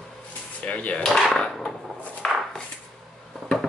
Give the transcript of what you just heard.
Kéo về.